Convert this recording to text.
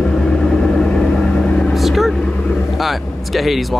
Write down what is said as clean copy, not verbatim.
Skirt. All right, let's get Hades walking.